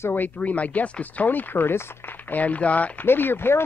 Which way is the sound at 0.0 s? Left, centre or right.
Left.